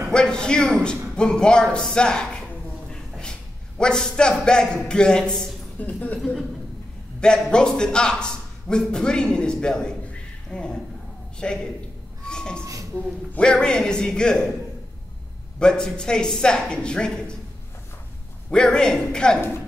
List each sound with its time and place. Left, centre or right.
0.1 s a man's voice: centre
5.8 s speech: centre
7.2 s a man's voice: centre
12.3 s a sound: centre
13.3 s speech: centre
15.6 s speech: centre
18.5 s speech: centre